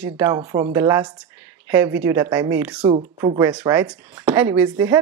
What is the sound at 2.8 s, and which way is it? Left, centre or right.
A woman's voice, centre.